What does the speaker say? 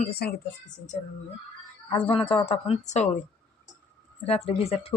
Sangeeta's kitchen चॅनलमध्ये आज बनवत आहोत आपण चवळी. रात्री भिजत ठेवली.